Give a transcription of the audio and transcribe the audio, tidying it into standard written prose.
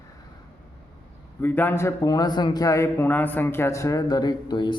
વિધાન છે, પૂર્ણ સંખ્યા એ પૂર્ણાંક સંખ્યા છે દરેક, તો એ.